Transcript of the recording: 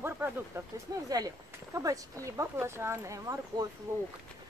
Набор продуктов. То есть мы взяли кабачки, баклажаны, морковь, лук.